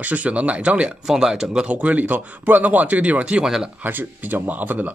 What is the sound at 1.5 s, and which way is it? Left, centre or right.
Speech, right.